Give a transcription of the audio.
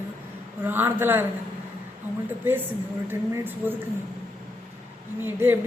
ஒரு ஆறுதலாக இருங்க, அவங்கள்ட்ட பேசுங்க, ஒரு 10 மினிட்ஸ் ஒதுக்குங்க. இனி டே எப்படி.